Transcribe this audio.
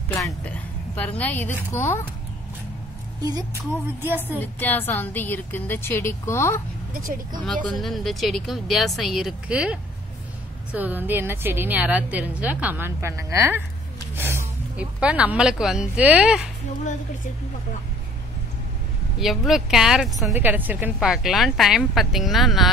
Plant பாருங்க, இதுக்கும் இதுக்கும் வித்தியாசம் வந்து இருக்கு. இந்த செடிக்கும் நமக்கு வந்து இந்த செடிக்கும் வித்தியாசம் இருக்கு. ஸோ இது வந்து என்ன செடின்னு யாராவது தெரிஞ்சா கமெண்ட் பண்ணுங்க. இப்போ நம்மளுக்கு வந்து எவ்வளோ கேரட்ஸ் வந்து கிடைச்சிருக்குன்னு பார்க்கலாம். டைம் பார்த்தீங்கன்னா.